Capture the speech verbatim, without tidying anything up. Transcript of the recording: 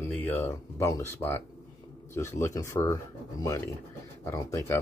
The uh, bonus spot, just looking for money. I don't think I've